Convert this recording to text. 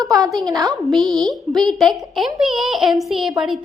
பார்த்தீங்கன்னா BE, BTech, MBA, MCA படித்த.